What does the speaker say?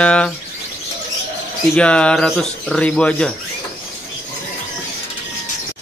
300.000 aja.